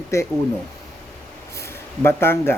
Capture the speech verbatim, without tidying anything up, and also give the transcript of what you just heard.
Uno. Batangas.